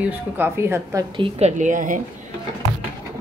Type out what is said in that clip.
उसको काफ़ी हद तक ठीक कर लिया है।